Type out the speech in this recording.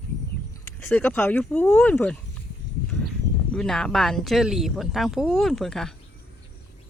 ซื้อกับข้าวอยู่พู้นพู้น อยู่หน้าบ้านเชอรี่พู้น ทางพู้นพู้นค่ะ